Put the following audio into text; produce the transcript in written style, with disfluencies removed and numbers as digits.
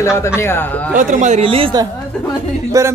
Otro madrilista. Pero